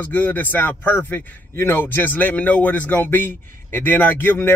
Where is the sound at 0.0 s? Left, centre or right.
Left.